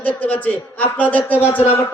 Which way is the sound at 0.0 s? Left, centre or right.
Centre.